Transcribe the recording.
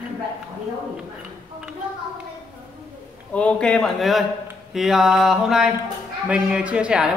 Ok mọi người ơi, thì hôm nay mình chia sẻ.